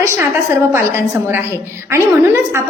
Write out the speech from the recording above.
प्रश्न आता सर्व पालकांसमोर आहे आणि म्हणूनच आपण.